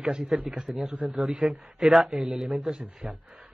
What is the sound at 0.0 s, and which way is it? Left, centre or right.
A man's voice, centre.